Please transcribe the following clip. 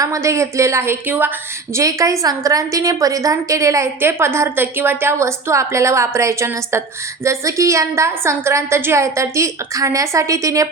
मध्ये घेतलेलं आहे किंवा जे काही संक्रांतीने परिधान केलेलं आहे ते पदार्थ किंवा त्या वस्तू आपल्याला वापरायच्या नसतात. जसं की यंदा संक्रांत जी आहे तर ती खाण्यासाठी तिने.